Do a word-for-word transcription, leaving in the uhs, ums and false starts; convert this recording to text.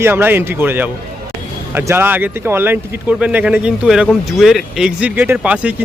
আমরা এন্ট্রি করে যাব। আর যারা আগে থেকে অনলাইন টিকিট করবেন না, এখানে কিন্তু এরকম জুয়ের এক্সিট গেটের পাশেই।